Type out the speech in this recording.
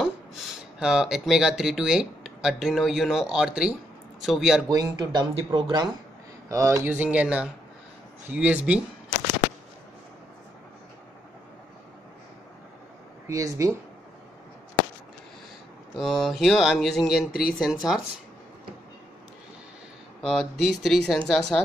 ATmega 328, Arduino Uno R3. So we are going to dump the program using an USB. Here I am using in three sensors. These three sensors are